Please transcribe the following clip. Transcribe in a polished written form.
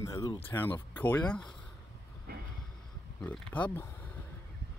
In the little town of Coyah, the pub.